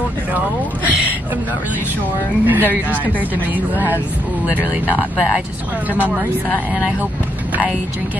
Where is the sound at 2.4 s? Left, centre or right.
Right.